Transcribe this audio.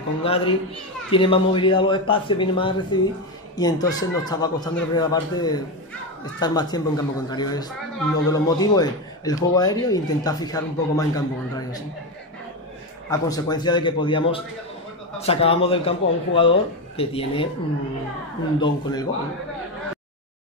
Con Adri tiene más movilidad los espacios, viene más a recibir y entonces nos estaba costando en la primera parte estar más tiempo en campo contrario. Es uno de los motivos, es el juego aéreo e intentar fijar un poco más en campo contrario, ¿sí? A consecuencia de que sacábamos del campo a un jugador que tiene un don con el gol, ¿no?